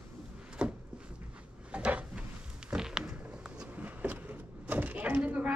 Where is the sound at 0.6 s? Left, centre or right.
Centre.